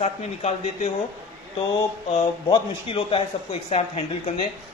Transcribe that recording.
साथ में निकाल देते हो तो बहुत मुश्किल होता है सबको एक साथ हैंडल करने।